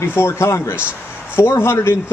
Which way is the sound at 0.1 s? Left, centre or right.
Left.